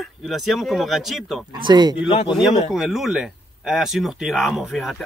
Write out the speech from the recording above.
Y lo hacíamos como ganchito. Sí. Y lo poníamos con el hule. Así nos tiramos, fíjate.